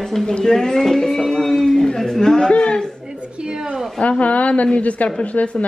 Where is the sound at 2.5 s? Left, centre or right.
Left.